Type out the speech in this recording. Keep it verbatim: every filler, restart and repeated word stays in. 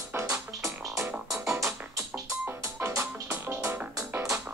(no speech)